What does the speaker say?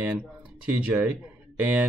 And TJ. And